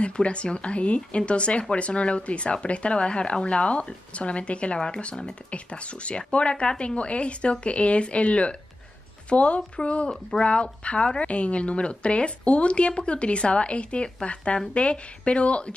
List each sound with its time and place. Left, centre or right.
0.0 s speech: left
4.7 s speech: left
5.5 s speech: left
6.5 s speech: left
7.0 s speech: left